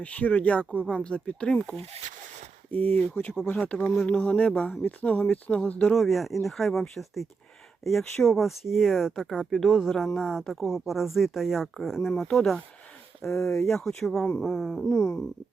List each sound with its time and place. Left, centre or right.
0.0 s speech: left
2.7 s speech: left
5.9 s speech: centre
13.6 s a sound: centre